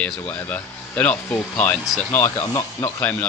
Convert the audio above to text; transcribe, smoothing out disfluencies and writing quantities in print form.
Or whatever. They're not full pints, so it's not like I'm not claiming.